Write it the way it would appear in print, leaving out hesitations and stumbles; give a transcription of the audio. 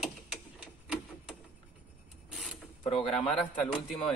Programar hasta el último.